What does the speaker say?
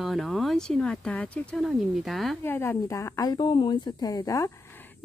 원, 시누아타 7,000원입니다. 합니다. 알보 몬스테라.